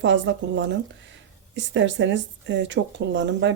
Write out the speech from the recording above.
Fazla kullanın. İsterseniz çok kullanın.